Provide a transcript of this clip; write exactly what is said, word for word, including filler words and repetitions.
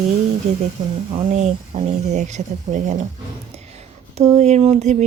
এই যে দেখুন অনেক পানি যে একসাথে পড়ে গেল। তো এর মধ্যে।